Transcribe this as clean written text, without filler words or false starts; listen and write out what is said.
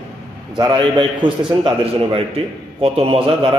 যারা এই বাইক খুঁজতেছেন তাদের জন্য বাইকটি কত মজা। যারা।